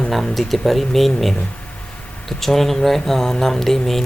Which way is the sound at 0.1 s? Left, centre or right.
Centre.